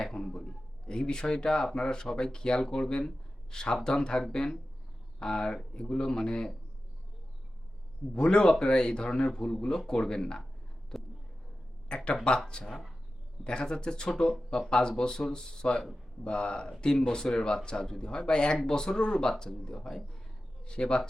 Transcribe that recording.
এখন বলি। এই বিষয়টা আপনারা সবাই খেয়াল করবেন, সাবধান থাকবেন। আর এগুলো মানে ভুলেও আপনারা এই ধরনের ভুলগুলো করবেন না। তো একটা বাচ্চা দেখা যাচ্ছে ছোট বা 5 বছর 6 বা 3 বছরের বাচ্চা যদি হয় বা 1 বছরেরও বাচ্চা যদি হয়, সে বাচ্চা।